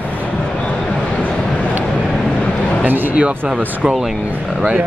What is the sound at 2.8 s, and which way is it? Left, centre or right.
Speech, right.